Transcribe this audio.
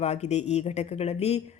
ವಾಗಿದೆ. ಈ ಘಟಕಗಳಲ್ಲಿ.